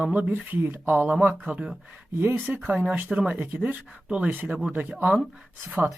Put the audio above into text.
Bir fiil ağlamak kalıyor. Y ise kaynaştırma ekidir. Dolayısıyla buradaki an sıfat.